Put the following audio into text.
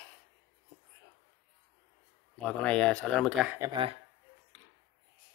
Rồi con này 650k F2.